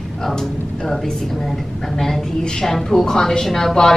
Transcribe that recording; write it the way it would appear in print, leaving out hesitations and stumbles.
Basic amenities, shampoo, conditioner, body.